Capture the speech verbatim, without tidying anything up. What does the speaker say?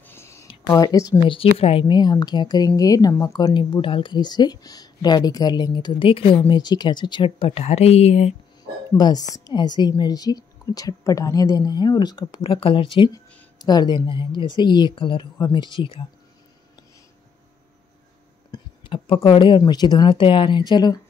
और इस मिर्ची फ्राई में हम क्या करेंगे, नमक और नींबू डालकर इसे रेडी कर लेंगे। तो देख रहे हो मिर्ची कैसे छटपटा रही है। बस ऐसे ही मिर्ची को छटपटाने देना है और उसका पूरा कलर चेंज कर देना है, जैसे ये कलर हुआ मिर्ची का। अब पकौड़े और मिर्ची दोनों तैयार हैं। चलो।